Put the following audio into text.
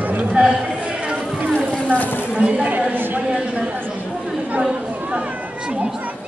La SARL Marie, le bagages royal de la table.